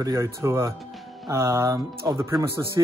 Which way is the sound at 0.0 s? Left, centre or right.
Centre.